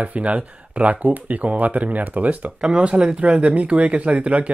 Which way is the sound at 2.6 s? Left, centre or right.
Right.